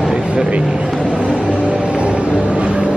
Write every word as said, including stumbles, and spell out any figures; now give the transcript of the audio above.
Three.